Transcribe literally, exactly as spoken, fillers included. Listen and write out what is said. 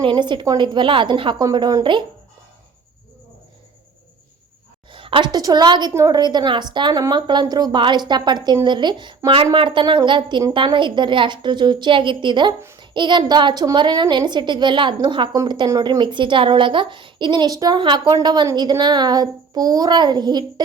ನೆನೆಸಿಟ್ಕೊಂಡಿದ್ವಲ್ಲ, ಅದನ್ನು ಹಾಕೊಂಬಿಡೋಣ್ರಿ. ಅಷ್ಟು ಚಲೋ ಆಗಿತ್ತು ನೋಡ್ರಿ ಇದು ನಾಷ್ಟ. ನಮ್ಮ ಮಕ್ಳಂತರೂ ಭಾಳ ಇಷ್ಟಪಟ್ಟು ತಿಂದ್ರಿ. ಮಾಡಿ ಮಾಡ್ತಾನ ಹಂಗೆ ತಿಂತಾನ ಇದ್ದರ್ರಿ, ಅಷ್ಟು ರುಚಿಯಾಗಿತ್ತು ಇದು. ಈಗ ದ ಚುಮ್ಮರಿನ ನೆನೆಸಿಟ್ಟಿದ್ವಲ್ಲ, ಅದನ್ನು ಹಾಕೊಂಡ್ಬಿಡ್ತೇನೆ ನೋಡ್ರಿ ಮಿಕ್ಸಿ ಜಾರೊಳಗೆ. ಇದನ್ನ ಇಷ್ಟು ಹಾಕೊಂಡು ಒಂದು ಇದನ್ನು ಪೂರ ಹಿಟ್ಟು.